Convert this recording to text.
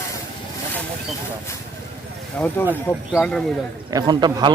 এখন তো সব প্লান্টের মধ্যে। এখনটা ভালো।